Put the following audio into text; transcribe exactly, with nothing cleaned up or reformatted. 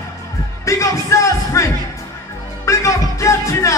Big up Salt Spring. Big up Katrina.